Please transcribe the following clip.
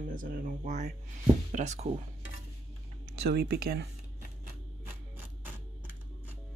I don't know why, but that's cool. So we begin.